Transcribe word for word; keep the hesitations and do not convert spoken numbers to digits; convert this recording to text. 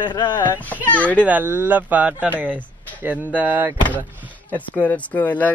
ഡ്യൂഡി നല്ല പാട്ടാണ് ഗൈസ്. എന്താ കഥ. Let's go, let's go. എല്ലാ.